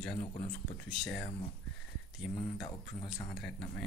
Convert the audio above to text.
Jan nokona sokba tusiaia mo. Dakeming da·o pringko anga tariatna am·enga.